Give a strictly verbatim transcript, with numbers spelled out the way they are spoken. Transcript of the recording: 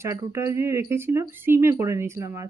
চাটুটা যে রেখেছিলাম সিমে করে নিয়েছিলাম। আর।